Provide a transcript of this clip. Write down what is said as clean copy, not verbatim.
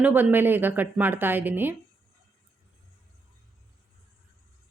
ಬಂದಮೇಲೆ ಈಗ ಕಟ್ ಮಾಡ್ತಾ ಇದ್ದೀನಿ.